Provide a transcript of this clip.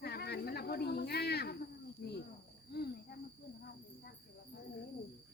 3 อันมันละพอดีงาม นี่ ถ้ามันขึ้นเฮาไปซัก